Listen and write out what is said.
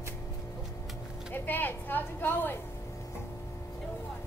Hey fans, how's it going?